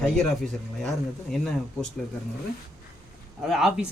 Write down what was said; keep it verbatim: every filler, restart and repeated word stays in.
Higher ஆஃபீஸருங்களா? யாருங்க அது? என்ன போஸ்ட்டில் இருக்காருங்க அவரு? அதாவது ஆஃபீஸ்.